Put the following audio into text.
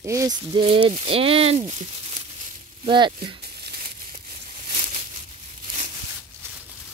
Is dead end. But.